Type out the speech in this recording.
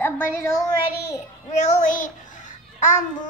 But it's already really.